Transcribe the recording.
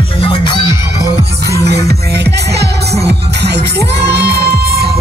Always beaming red, Let's go. Chrome pipes.